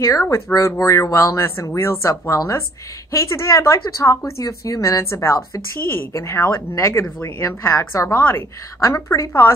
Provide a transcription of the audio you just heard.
Here with Road Warrior Wellness and Wheels Up Wellness. Hey, today I'd like to talk with you a few minutes about fatigue and how it negatively impacts our body. I'm a pretty positive